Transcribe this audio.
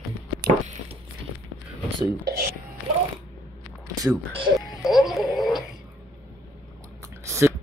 Soup. Soup. Soup.